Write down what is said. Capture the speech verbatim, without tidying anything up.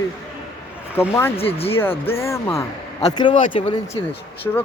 В команде Диадема. Открывайте, Валентинович. Широко.